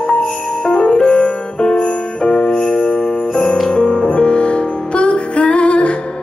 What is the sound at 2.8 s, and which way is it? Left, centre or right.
Jingle bell, left.